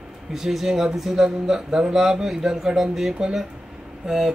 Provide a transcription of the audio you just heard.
විශේෂයෙන් හදිසි ධනලාභ, ඉඩම් කඩම් දේපළ.